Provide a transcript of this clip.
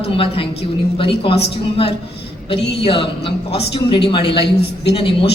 ತುಂಬ thank you. ನೀವು ಬರೀ ಕಾಸ್ಟ್ಯೂಮರ್, ಬರೀ ನಮ್ಮ ಕಾಸ್ಟ್ಯೂಮ್ ರೆಡಿ ಮಾಡಿಲ್ಲ, you been an emotion.